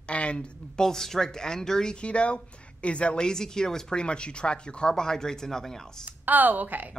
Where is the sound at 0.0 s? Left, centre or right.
Left.